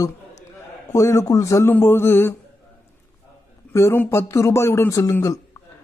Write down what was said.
கோயிலுக்குள் செல்லும்பொழுது வெறும் 10 ரூபாயுடன் செல்லுங்கள்.